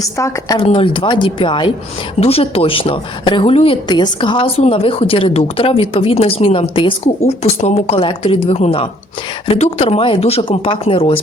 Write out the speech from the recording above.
Стак R02 DPI дуже точно регулює тиск газу на виході редуктора відповідно змінам тиску у впускному колекторі двигуна. Редуктор має дуже компактний розмір.